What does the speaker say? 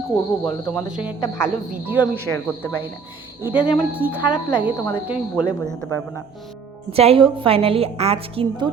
করবো বলো, তোমাদের সঙ্গে একটা ভালো ভিডিও আমি শেয়ার করতে পারি না। এটা যে আমার কী খারাপ লাগে তোমাদেরকে আমি বলে বোঝাতে পারবো না। যাই হোক, ফাইনালি আজ কিন্তু